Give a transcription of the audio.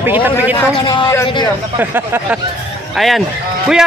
Pikit na pikit to. Ayan. Kuya,